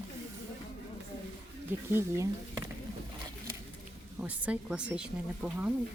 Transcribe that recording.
Які є. Ось цей класичний непоганий.